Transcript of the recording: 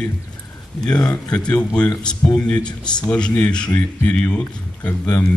Я хотел бы вспомнить сложнейший период, когда